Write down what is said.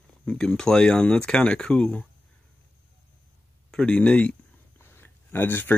You can play on. That's kind of cool. Pretty neat. I just